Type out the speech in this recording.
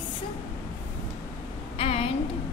And.